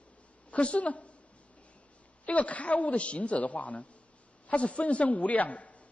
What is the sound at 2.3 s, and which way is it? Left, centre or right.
Speech, left.